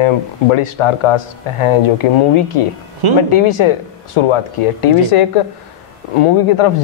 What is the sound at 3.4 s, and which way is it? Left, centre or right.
Speech, left.